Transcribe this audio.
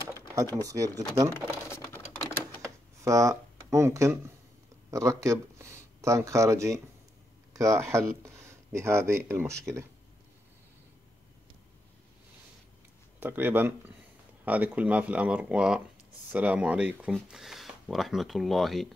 حجمه صغير جدا، فممكن نركب تانك خارجي كحل لهذه المشكلة. تقريبا هذه كل ما في الأمر، والسلام عليكم ورحمة الله.